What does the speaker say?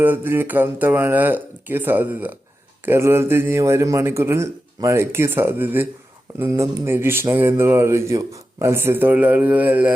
കേരളത്തിൽ കനത്ത മഴയ്ക്ക് സാധ്യത. കേരളത്തിൽ ഇനി വരും മണിക്കൂറിൽ മഴയ്ക്ക് സാധ്യതയുണ്ടെന്നും നിരീക്ഷണ കേന്ദ്രം അറിയിച്ചു. മത്സ്യത്തൊഴിലാളികൾ.